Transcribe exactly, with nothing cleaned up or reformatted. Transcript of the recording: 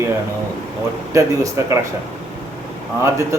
ആണ് ഒറ്റ ദിവസത്തെ കളക്ഷൻ. ആദ്യത്തെ.